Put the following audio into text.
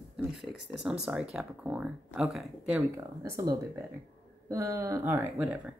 Let me fix this. I'm sorry, Capricorn. Okay, there we go. That's a little bit better. All right, whatever.